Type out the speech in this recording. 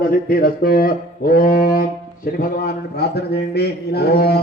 సిద్ధిరస్తు. ఓం శని భగవాను ప్రార్థన చేయండి. ఓం.